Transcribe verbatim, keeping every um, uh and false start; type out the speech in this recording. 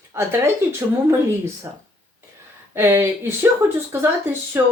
А третій, чому Меліса. Е, і ще хочу сказати, що.